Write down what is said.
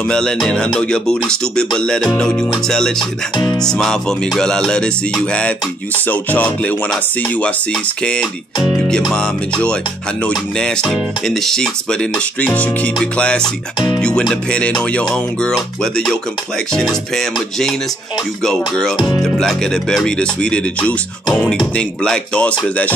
Melanin. I know your booty stupid, but let him know you intelligent. Smile for me, girl. I love to see you happy. You so chocolate. When I see you, I see it's candy. You get mom and joy. I know you nasty in the sheets, but in the streets, you keep it classy. You independent on your own, girl. Whether your complexion is Pam or Gina's, you go, girl. The blacker the berry, the sweeter the juice. I only think black thoughts, cause that.